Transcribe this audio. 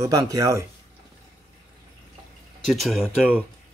放桥的，这出叫做。